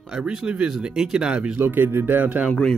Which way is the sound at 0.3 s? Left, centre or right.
Right.